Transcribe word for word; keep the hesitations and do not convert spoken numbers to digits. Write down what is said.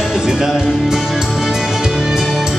Lazy night.